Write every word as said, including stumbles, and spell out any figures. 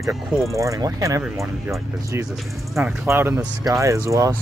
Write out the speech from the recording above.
Like a cool morning. Why can't every morning be like this? Jesus. It's not a cloud in the sky as well.